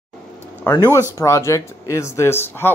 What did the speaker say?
Our newest project is this Hot